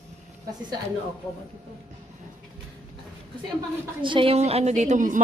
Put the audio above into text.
Kasi sa ano ako, ba ito? Kasi ang pangit pakinggan. Siya yung ano dito,